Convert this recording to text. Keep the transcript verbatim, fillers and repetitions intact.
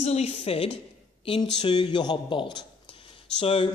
Easily fed into your hob bolt. So